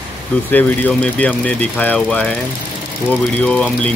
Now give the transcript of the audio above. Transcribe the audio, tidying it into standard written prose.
दूसरे वीडियो में भी हमने दिखाया हुआ है, वो वीडियो हम लिंक।